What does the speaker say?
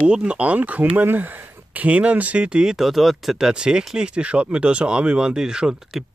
Boden ankommen, können sie die da tatsächlich, das schaut mir da so an, wie wenn die schon